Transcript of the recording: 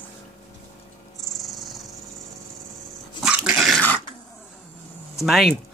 It's mine.